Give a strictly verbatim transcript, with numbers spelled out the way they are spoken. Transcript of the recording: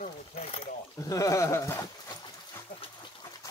Will take it off.